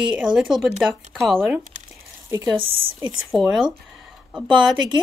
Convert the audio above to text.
A little bit dark color because it's foil, but again.